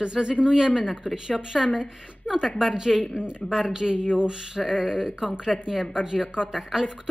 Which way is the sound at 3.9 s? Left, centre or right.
Right.